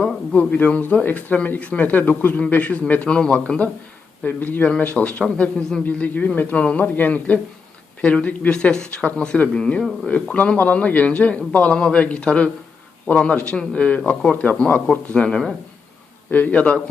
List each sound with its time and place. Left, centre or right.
0.0 s speech: left
4.2 s speech: left; by 5.8 s centre
5.8 s speech: left